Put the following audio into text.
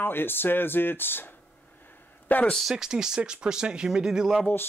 It says it's about a 66% humidity level.